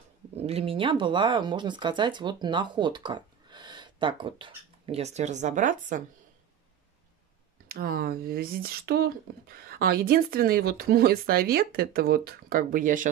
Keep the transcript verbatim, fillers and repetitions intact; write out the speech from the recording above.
Для меня была, можно сказать, вот находка. Так вот, если разобраться. А, здесь что? А, единственный вот мой совет, это вот как бы я щас